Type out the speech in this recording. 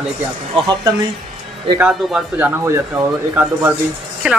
लेके आता हूँ। और हफ्ता में एक आध दो बार तो जाना हो जाता है, और एक आध दो बार भी।